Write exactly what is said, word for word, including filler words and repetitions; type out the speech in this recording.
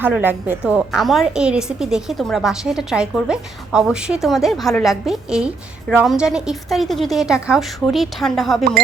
ভালো লাগবে। তো আমার এই রেসিপি দেখে তোমরা বাসায় এটা ট্রাই করবে, অবশ্যই তোমাদের ভালো লাগবে। এই রমজানে ইফতারিতে যদি এটা খাও, শরীর ঠান্ডা হবে।